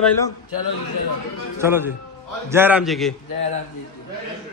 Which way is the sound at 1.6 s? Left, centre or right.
Centre.